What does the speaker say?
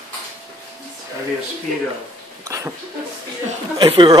Maybe a Speedo. If we were